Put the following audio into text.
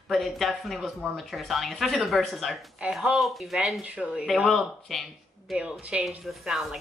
But it definitely was more mature sounding, especially the verses are. I hope eventually they will change. They will change the sound.